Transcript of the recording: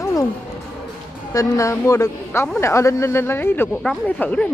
Luôn. Linh mua được đống này, Linh lấy được một đống để thử đây.